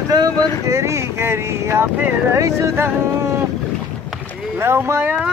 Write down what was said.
जवन घेरी घेरी आफै रहेछु। लौ माया।